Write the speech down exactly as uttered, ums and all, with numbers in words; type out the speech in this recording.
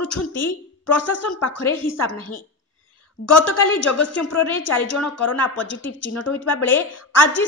କରୁଛନ୍ତି, ପ୍ରଶାସନ ପାଖରେ ହିସାବ ନାହିଁ। ଗତକାଲି ଜଗତସିଂହପୁରରେ ଚାରି ଜଣ କରୋନା ପଜିଟିଭ ଚିହ୍ନଟ ହୋଇଥିବା ବେଳେ ଆଜି।